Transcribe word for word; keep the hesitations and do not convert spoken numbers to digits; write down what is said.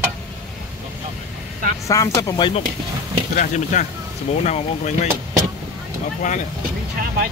សាមសិបប្រាំបីមុខព្រះជាម្ចាស់សម្បូរណាស់បងប្អូនក្មេងៗអត់ខ្វះនេះ មីឆាបាយ។